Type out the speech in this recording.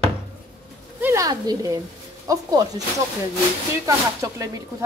Of course, it's chocolate milk. So you can have chocolate milk.